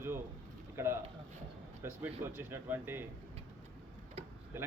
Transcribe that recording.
రోజు ఇక్కడ ప్రెస్ మీట్కి వచ్చేసినటువంటి.